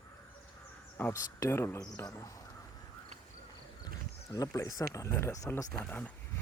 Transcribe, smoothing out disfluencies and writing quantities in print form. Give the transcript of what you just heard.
Upstair ഉള്ള വീടാണ്. നല്ല പ്ലേസ് ആട്ടോ, നല്ല രസമുള്ള സ്ഥലമാണ്.